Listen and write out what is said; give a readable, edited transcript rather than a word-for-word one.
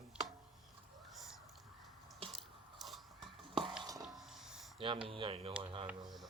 ຍາມນີ້ໃຫຍ່เนาะ หอยทากเนาะ.